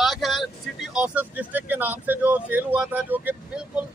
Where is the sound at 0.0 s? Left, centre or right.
Centre.